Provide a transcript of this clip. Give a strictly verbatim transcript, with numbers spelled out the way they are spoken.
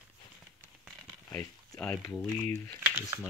I, I believe this might.